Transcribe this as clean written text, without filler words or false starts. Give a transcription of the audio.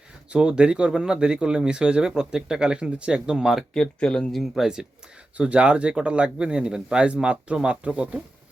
So দেরি করবেন না, দেরি করলে মিস হয়ে যাবে। প্রত্যেকটা কালেকশন দিচ্ছি একদম মার্কেট চ্যালেঞ্জিং প্রাইসে। সো যার যে কটা লাগবে নিয়ে নেবেন। প্রাইস মাত্র মাত্র কত?